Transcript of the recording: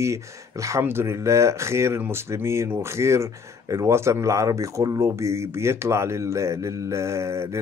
والحمد لله خير المسلمين وخير الوطن العربي كله بيطلع.